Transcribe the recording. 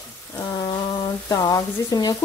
Так, здесь у меня